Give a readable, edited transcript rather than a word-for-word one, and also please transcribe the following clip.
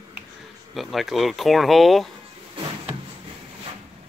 Nothing like a little cornhole.